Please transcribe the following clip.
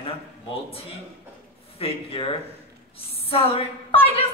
Multi-figure salary. I just